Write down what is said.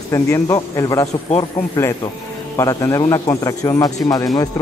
Extendiendo el brazo por completo para tener una contracción máxima de nuestro